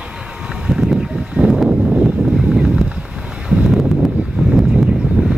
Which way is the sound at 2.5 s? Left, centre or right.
Centre.